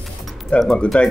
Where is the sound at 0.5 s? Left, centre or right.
Left.